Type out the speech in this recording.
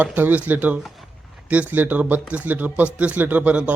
28 litre, 30 litre, 32 litre, 35 लिटरपर्यंत.